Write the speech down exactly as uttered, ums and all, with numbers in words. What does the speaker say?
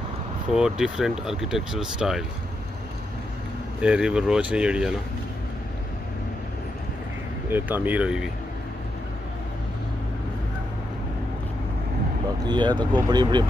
Four different architectural style. ये river रोच नहीं जेह्ड़ी है ना, ये तामीर होई भी। बाकी है तको बड़ी बड़ी।